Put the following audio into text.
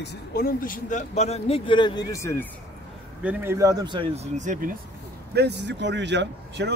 Onun dışında bana ne görev verirseniz, benim evladım sayılırsınız hepiniz. Ben sizi koruyacağım. Şenol.